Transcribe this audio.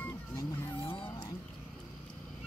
Yan na halo.